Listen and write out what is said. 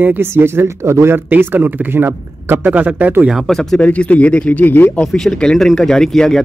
हैं कि CHSL 2023 का नोटिफिकेशन आप कब तक आ सकता है। तो यहाँ पर सबसे पहली चीज़ तो ये देख लीजिए, ये ऑफिशियल कैलेंडर इनका जारी किया गया।